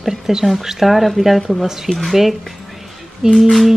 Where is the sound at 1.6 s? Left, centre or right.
Centre.